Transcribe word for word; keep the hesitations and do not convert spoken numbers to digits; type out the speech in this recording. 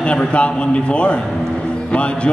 Never caught one before, and by George.